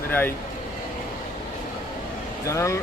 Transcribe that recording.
എതിരായി ജനറൽ.